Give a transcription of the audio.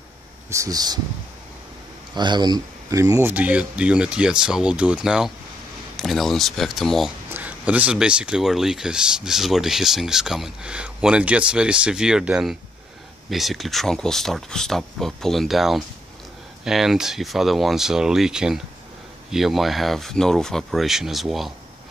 This is, I haven't removed the unit yet, so I will do it now and I'll inspect them all. But this is basically where leak is. This is where the hissing is coming. When it gets very severe, then basically trunk will stop pulling down. And if other ones are leaking, you might have no roof operation as well.